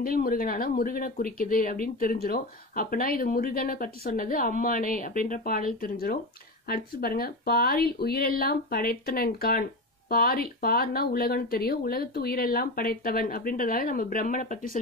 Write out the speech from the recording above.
செந்தில் முருகனான முருகனை குறிக்குது அப்படின்னு தெரிஞ்சிரும். அப்படின்னா இது முருகனை பற்றி சொன்னது அம்மானே அப்படின்ற பாடல் தெரிஞ்சிரும். அடுத்து பாருங்க, பாரில் உயிரெல்லாம் படைத்தனன்கான். பாரில், பார்னா உலகம்னு தெரியும், உலகத்து உயிரெல்லாம் படைத்தவன் அப்படின்றதால நம்ம பிரம்மனை பத்தி சொல்லி.